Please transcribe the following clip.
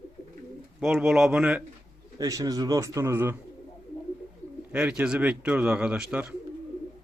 Bol bol abone eşinizi, dostunuzu, herkesi bekliyoruz arkadaşlar.